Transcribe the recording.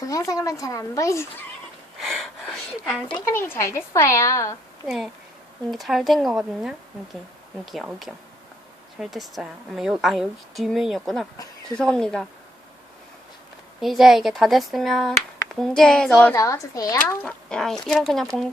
동영상으로는 잘 안 보이지. 아, 생크림이 잘 됐어요. 네, 이게 잘 된 거거든요. 여기요. 잘 됐어요. 어머, 여기 뒷면이었구나. 죄송합니다. 이제 이게 다 됐으면 봉지에 넣어주세요. 이런 그냥 봉지.